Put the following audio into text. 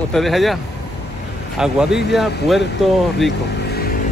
Ustedes allá, Aguadilla, Puerto Rico.